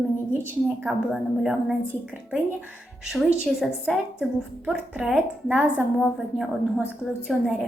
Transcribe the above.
Дівчини, яка була намальована на цій картині. Швидше за все, це був портрет на замовлення одного з колекціонерів.